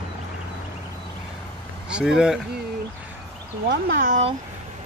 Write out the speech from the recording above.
See that? Do 1 mile.